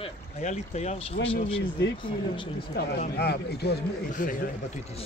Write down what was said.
היה לי תייר שחשב שזה חרבות של היפופוטמים. It was, but it is.